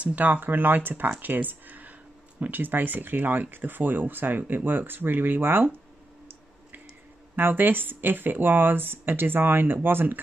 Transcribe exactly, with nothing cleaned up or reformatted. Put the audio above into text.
Some darker and lighter patches, which is basically like the foil, so it works really, really well. Now this, if it was a design that wasn't